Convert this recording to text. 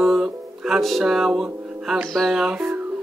Hot shower, hot bath.